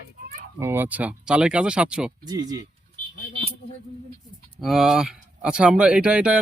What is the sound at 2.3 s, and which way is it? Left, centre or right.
Speech, centre.